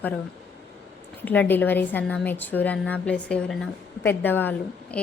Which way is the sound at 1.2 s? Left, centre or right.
Centre.